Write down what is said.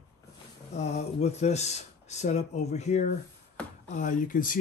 With this setup over here, you can see.